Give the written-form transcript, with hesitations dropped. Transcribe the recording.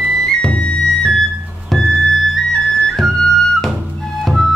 (no speech)